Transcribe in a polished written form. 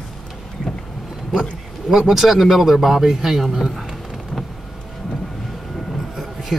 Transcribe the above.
What's that in the middle there, Bobby? Hang on a minute. I can't.